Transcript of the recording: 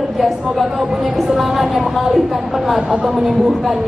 Semoga kau punya kesenangan yang mengalihkan penat atau menyembuhkannya.